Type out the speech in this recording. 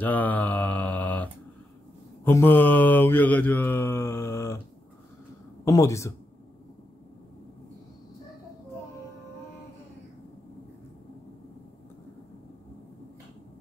자, 엄마, 우야 가자. 엄마 어디 있어?